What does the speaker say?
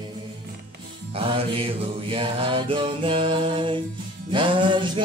Аллилуйя, Адонай, наш.